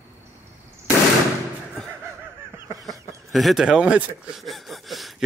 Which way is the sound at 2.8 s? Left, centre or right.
Centre.